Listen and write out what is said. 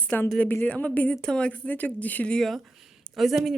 Hırslandırabilir ama beni tam aksine çok düşürüyor. O yüzden benim